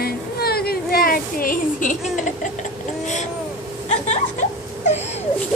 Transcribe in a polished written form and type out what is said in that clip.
Look at that, Daisy.